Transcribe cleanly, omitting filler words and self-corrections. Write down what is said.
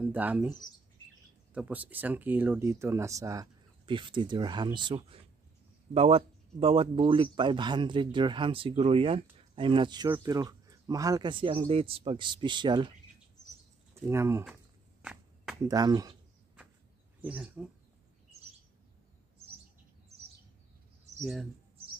Ang dami. Tapos isang kilo dito nasa 50 dirhams. So bawat bulig 500 dirhams siguro yan. I'm not sure, pero mahal kasi ang dates pag special. Tingnan mo. Ang dami. Yan. Oh. Yan.